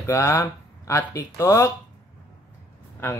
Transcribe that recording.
Instagram at TikTok. Ang